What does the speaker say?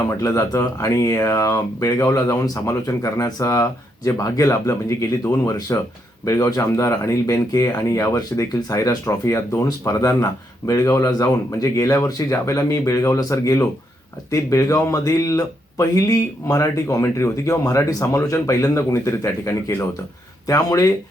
म्हटलं जातं आणि बेळगावला जाऊन समालोचन करण्याचा जे भाग्य लाभलं, म्हणजे गेली 2 वर्ष बेळगावचे आमदार अनिल बेनके आणि यावर्षी देखील साईराज ट्रॉफी या दोन स्पर्धांना बेळगावला जाऊन, म्हणजे गेल्या वर्षी ज्यावेळेला मी बेळगावला सर गेलो, ते बेळगावमधील पहिली मराठी कॉमेंट्री होती किंवा मराठी समालोचन पहिल्यांदा कोणीतरी त्या ठिकाणी केलं होतं. त्यामुळे.